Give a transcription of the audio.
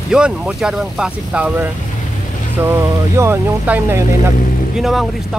Yun, Mutya ng Pasig Tower. So, yun, yung time na yun ay ginawang